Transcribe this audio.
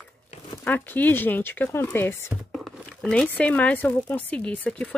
Aqui, gente, o que acontece? Eu nem sei mais se eu vou conseguir. Isso aqui foi